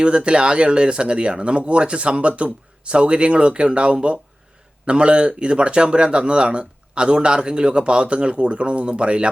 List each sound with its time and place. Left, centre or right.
0.0 s speech: right